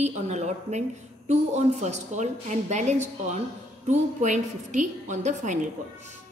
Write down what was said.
On allotment, 2 on first call and balance on 2.50 on the final call.